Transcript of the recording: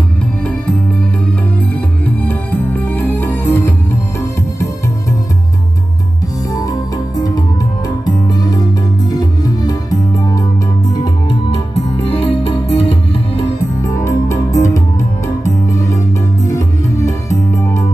(no speech)